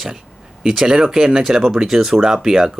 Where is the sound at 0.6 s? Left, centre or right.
Centre.